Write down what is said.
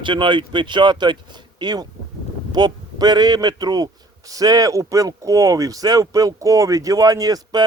Починають печатати і по периметру все у пилкові, все в пилкові, дивані СП.